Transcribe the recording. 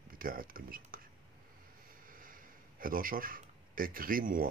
بتاعة المذكر. 11. Écris-moi.